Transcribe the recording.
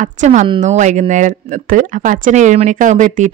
അച്ഛൻ വന്നു വൈകുന്നേരത്ത്. അപ്പോൾ അച്ഛൻ 7 മണിക്കാകുമ്പോൾ എത്തിയിട്ടുണ്ട്.